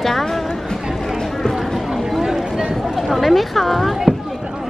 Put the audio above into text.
จ้า ออกได้ไหมคะ?